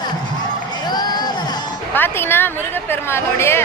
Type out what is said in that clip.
பார்த்தீங்கன்னா முருகப்பெருமானுடைய